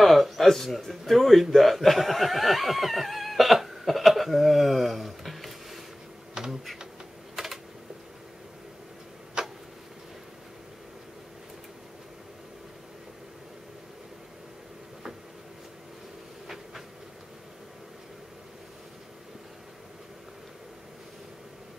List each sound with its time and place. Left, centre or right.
0.0 s a sound: centre
6.3 s computer keyboard: centre
7.4 s typing: centre
9.4 s tick-tock: right